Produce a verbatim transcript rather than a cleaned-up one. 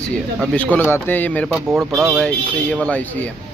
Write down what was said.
अब इसको लगाते हैं। ये मेरे पास बोर्ड पड़ा हुआ है, इससे ये वाला आईसी है।